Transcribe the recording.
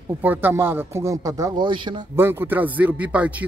O porta-mala com lâmpada halógena, banco traseiro bipartido.